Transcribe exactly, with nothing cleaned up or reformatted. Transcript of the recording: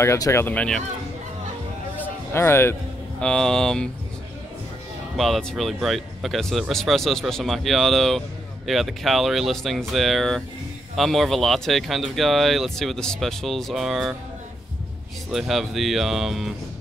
I gotta check out the menu. All right. Um, wow, that's really bright. Okay, so the espresso, espresso macchiato. You got the calorie listings there. I'm more of a latte kind of guy. Let's see what the specials are. So they have the um,